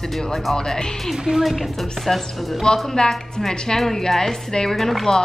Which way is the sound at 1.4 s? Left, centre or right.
Centre.